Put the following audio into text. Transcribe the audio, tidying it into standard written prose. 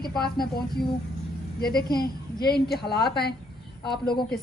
के पास मैं पहुंची हूँ। ये देखें, ये इनके हालात हैं आप लोगों के।